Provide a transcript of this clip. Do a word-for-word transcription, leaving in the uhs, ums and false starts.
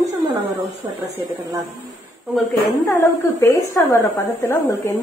கொஞ்சமாக நம்ம ரோஸ் வாட்டரை சேர்த்துக்கலாம். உங்களுக்கு எந்த அளவுக்கு பேஸ்டா வர்ற பதத்துல உங்களுக்கு எந்த